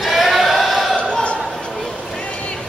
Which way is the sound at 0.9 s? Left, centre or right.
Left.